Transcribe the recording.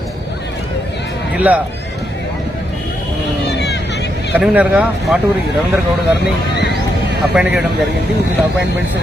జిల్లా కన్వీనర్గా మాటూరి రవీంద్ర గౌడ్ గారిని అపాయింట్ చేయడం జరిగింది. వీళ్ళ అపాయింట్మెంట్స్.